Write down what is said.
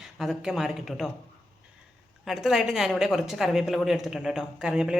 അതൊക്കെ മാറി കിട്ടും കേട്ടോ. അടുത്തതായിട്ട് ഞാനിവിടെ കുറച്ച് കറിവേപ്പില കൂടി എടുത്തിട്ടുണ്ട് കേട്ടോ. കറിവേപ്പില.